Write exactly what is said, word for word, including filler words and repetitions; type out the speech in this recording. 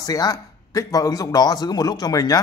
Sẽ kích vào ứng dụng đó, giữ một lúc cho mình nhé.